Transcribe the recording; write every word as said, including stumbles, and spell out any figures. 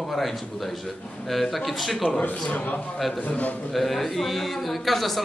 Pomarańczy bodajże. E, takie trzy kolory są. E, tego. E, I każda sala